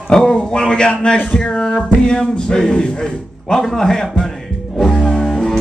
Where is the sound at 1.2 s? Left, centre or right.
Left.